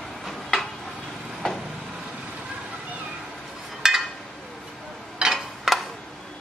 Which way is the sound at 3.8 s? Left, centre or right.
Centre.